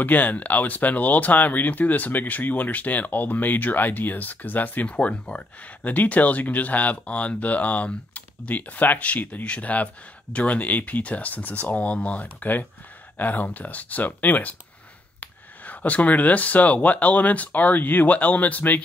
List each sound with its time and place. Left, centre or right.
0.0 s speech: left